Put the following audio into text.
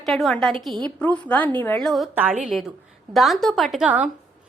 కట్టాడు అనడానికి ప్రూఫ్గా నీ మెడలో తాళి లేదు. దాంతోపాటుగా.